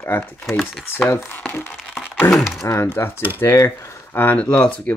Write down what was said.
At the case itself, and that's it there. And it'll also give